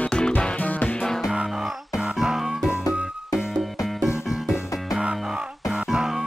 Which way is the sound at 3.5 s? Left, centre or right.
Centre.